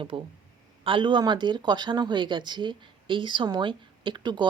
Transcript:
নেব। আলু আমাদের কষানো হয়ে গেছে। এই সময় একটু।